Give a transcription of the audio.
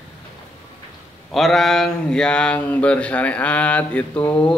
Orang yang bersyariat itu